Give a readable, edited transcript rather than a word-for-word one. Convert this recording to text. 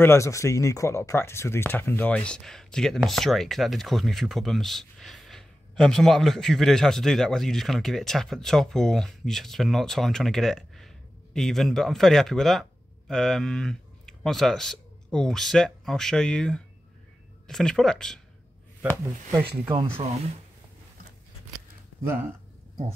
Realise obviously you need quite a lot of practice with these tap and dies to get them straight, because that did cause me a few problems. So I might have a look at a few videos how to do that, whether you just kind of give it a tap at the top or you just have to spend a lot of time trying to get it even, but I'm fairly happy with that. Once that's all set, I'll show you the finished product. But we've basically gone from that, or